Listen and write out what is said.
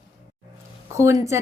คุณจะ